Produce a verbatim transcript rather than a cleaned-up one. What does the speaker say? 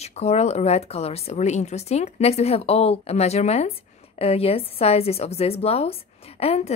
Coral red colors, really interesting. Next we have all measurements, uh, yes, sizes of this blouse, and